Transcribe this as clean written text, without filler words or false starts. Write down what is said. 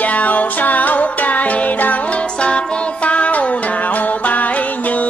Vào sao cay đắng xác pháo nào bay như.